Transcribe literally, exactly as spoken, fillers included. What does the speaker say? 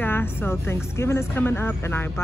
Guys, so Thanksgiving is coming up and I buy.